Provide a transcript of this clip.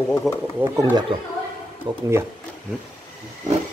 Gỗ công nghiệp rồi, gỗ công nghiệp. Ừ.